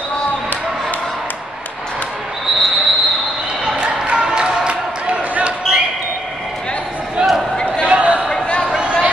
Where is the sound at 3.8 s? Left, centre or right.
Right.